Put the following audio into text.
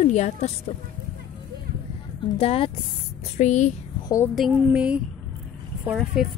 Di atas tuh. That's tree holding me for 50.